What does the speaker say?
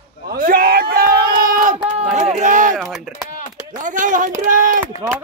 Shot! 100. Raghav 100.